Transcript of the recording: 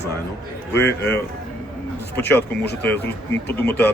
Дизайну. Ви спочатку можете подумати, а